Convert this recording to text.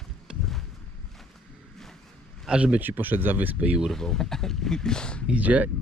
A żeby ci poszedł za wyspę i urwał. Idzie?